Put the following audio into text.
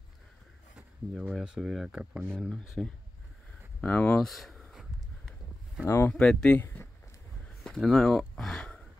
Yo voy a subir acá poniendo, sí. Vamos. Vamos, Petty. De nuevo.